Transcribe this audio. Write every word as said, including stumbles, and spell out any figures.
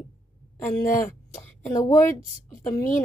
and the and the words of the meaning.